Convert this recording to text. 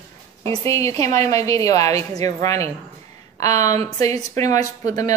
You see, you came out in my video, Abby, because you're running. So you just pretty much put the milk.